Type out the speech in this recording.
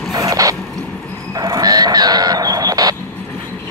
And good.